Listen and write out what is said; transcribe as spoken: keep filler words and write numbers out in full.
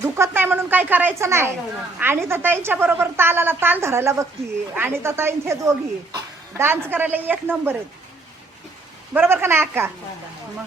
दुखत नाही म्हणून काय करायचं नाही. आणि तर ताईच्या बरोबर तालाला ताल धरायला बघती आणि तर ताईंचे दोघी डान्स करायला एक नंबर आहेत. बरोबर का नाही अक्का?